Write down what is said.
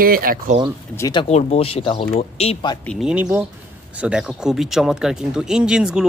এখন যেটা করব সেটা হলো এই পার্টটি নিয়ে নিব। সো দেখো খুবই চমৎকার কিন্তু ইঞ্জিনসগুলো।